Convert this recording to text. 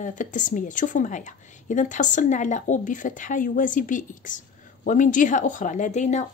التسميات. شوفوا معايا، إذا تحصلنا على OB فتحة يوازي BX، ومن جهة أخرى لدينا.